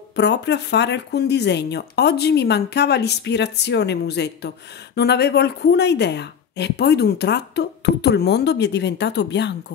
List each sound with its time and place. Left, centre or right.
0.1 s speech: left